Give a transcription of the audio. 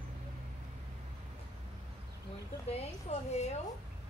Muito bem, correu.